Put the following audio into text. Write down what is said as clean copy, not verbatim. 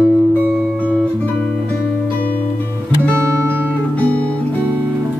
(no speech)